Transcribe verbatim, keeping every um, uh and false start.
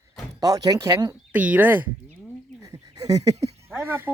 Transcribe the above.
เตาะแข็งแข็งๆตีเลย ให้มาปู